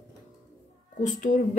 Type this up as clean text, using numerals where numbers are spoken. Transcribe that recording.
Costuro.